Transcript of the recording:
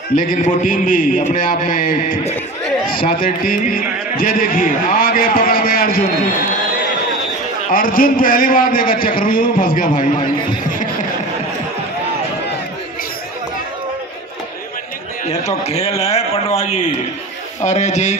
लेकिन वो टीम भी अपने आप में एक शातिर टीम। ये देखिए आगे पकड़ में अर्जुन, अर्जुन पहली बार देखा चक्रव्यूह में फंस गया भाई। ये तो खेल है पटवाजी। अरे जय।